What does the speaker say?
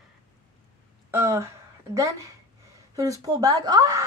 Then he'll just pull back. Ah!